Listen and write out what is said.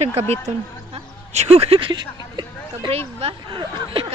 Kabiton. Ha? Ka-brave ba?